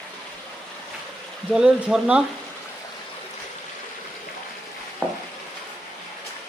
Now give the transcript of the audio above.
জলের ঝর্ণা।